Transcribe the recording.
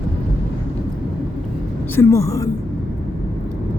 Cinema hall.